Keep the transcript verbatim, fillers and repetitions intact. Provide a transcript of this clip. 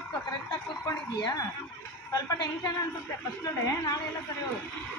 ಕರೆಕ್ಟಾಗಿ ಕೂತ್ಕೊಂಡಿದ್ದೀಯಾ? ಸ್ವಲ್ಪ ಟೆನ್ಷನ್ ಅನ್ಸುತ್ತೆ ಫಸ್ಟ್ ಡೇ, ನಾಳೆ ಎಲ್ಲ ಸರಿ ಹೋಗುತ್ತೆ.